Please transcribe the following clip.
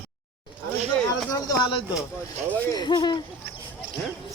ভালোই তো।